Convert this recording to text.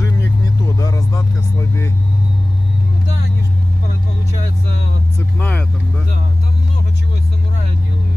Подшипник не то, да, раздатка слабее. Ну да, они ж, получается... Цепная там, да? Да, там много чего из самурая делают.